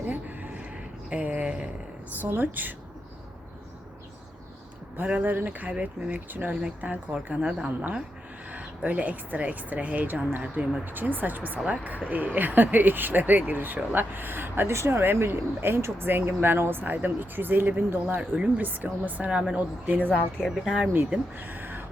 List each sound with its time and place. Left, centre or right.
0.1 s a sound: right
1.1 s speech: right
2.2 s speech: right
4.9 s speech: right
6.5 s speech: centre; by 14.7 s right
14.7 s speech: right
18.2 s speech: centre
18.6 s speech: right
20.4 s speech: centre
21.3 s a sound: right